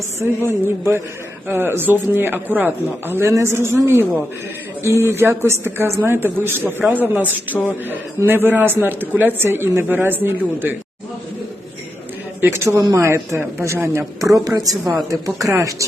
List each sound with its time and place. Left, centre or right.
0.2 s a man's voice: right
12.4 s a man's voice: right
12.6 s speech: right
15.4 s speech: right